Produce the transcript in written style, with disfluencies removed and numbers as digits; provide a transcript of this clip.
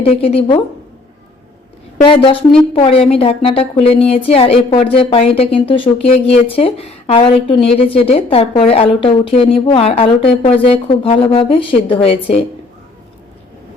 ঢেকে দিব। প্রায় 10 মিনিট পরে আমি ঢাকনাটা খুলে নিয়েছি। আর এই পর্যায়ে পানিটা কিন্তু শুকিয়ে গিয়েছে। আবার একটু নেড়ে চেড়ে তারপরে আলুটা উঠিয়ে নিব। আর আলুটা এই পর্যায়ে খুব ভালোভাবে সিদ্ধ হয়েছে।